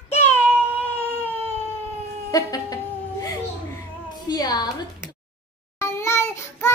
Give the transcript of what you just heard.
Thiam.